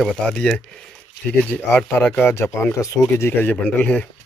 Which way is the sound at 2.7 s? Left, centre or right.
Left.